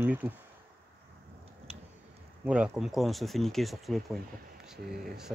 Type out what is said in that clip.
Du tout. Voilà, comme quoi on se fait niquer sur tous les points, quoi. C'est ça.